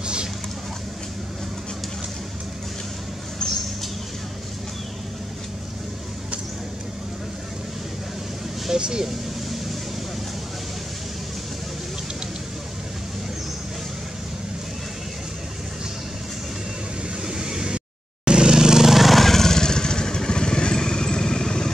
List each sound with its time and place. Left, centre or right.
0.0 s vehicle: right
8.7 s speech: right
17.2 s vehicle: right
19.0 s vehicle: centre